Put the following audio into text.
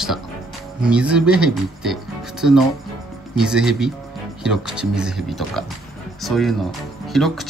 した。水辺ヘビって普通の水ヘビ、広口水ヘビとかそういうの、広口。